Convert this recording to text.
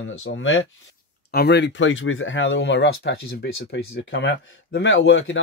That's on there. I'm really pleased with how all my rust patches and bits and pieces have come out. The metalworking,